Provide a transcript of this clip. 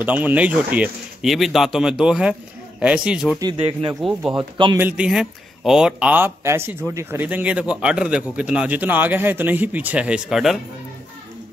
बताऊँ, नई झोटी है, ये भी दांतों में दो है। ऐसी झोटी देखने को बहुत कम मिलती हैं और आप ऐसी झोटी खरीदेंगे, देखो अडर देखो कितना, जितना आगे है इतना ही पीछे है इसका अडर।